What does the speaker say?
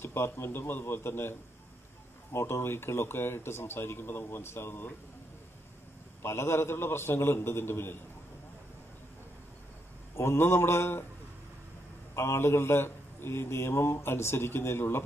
ഡിപ്പാർട്ട്മെന്റും അതുപോലെ തന്നെ മോട്ടോർ വെഹിക്കിളൊക്കെ ആയിട്ട് സംസാരിക്കുമ്പോൾ നമുക്ക് മനസ്സിലാകുന്നത് പലതരത്തിലുള്ള പ്രശ്നങ്ങളുണ്ട് ഇതിന്റെ പിന്നിൽ. ഒന്ന്, നമ്മുടെ ആളുകളുടെ ഈ നിയമം അനുസരിക്കുന്നതിലുള്ള.